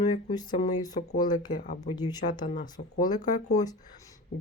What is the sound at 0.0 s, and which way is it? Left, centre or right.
Speech, centre.